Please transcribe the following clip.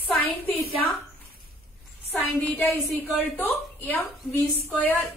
Sine theta is equal to m v square.